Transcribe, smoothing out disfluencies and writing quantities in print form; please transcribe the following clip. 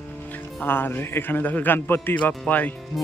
আর এখানে দেখো গণপতি বাপ্পাই।